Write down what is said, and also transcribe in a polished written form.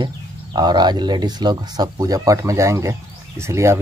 और आज लेडीज लोग सब पूजा पाठ में जाएंगे, इसलिए अभी।